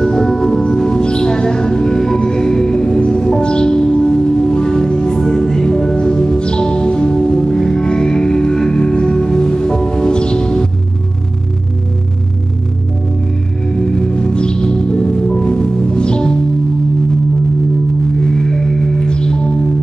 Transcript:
Exhala. Inhala y extiende.